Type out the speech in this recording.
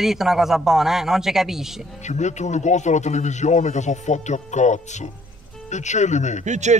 Dittu una cosa bona, eh? Non ci capisci. Ci mettono le cose alla televisione che sono fatte a cazzo. Piccè li metti? Piccè.